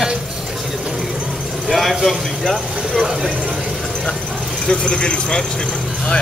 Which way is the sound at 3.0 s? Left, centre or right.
Centre.